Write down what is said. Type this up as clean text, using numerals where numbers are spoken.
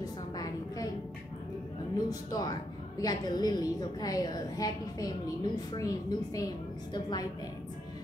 Somebody, okay? A new start. We got the lilies, okay? A happy family, new friends, new family, stuff like that.